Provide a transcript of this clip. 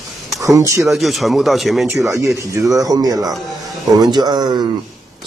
空气呢就全部到前面去了，液体就在后面了。我们就按。